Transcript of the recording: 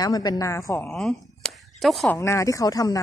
มันเป็นนาของ เจ้าของนาที่เขาทำนา